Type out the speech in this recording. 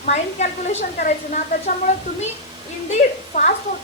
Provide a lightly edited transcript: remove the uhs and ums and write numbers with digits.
Mind calculation करायचे ना, त्याच्यामुळे तुम्ही इंडीड फास्ट होता.